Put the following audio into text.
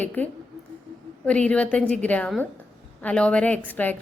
ഒരു 25 gram aloe vera extract.